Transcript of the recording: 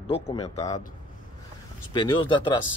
Documentado. Os pneus da traseira.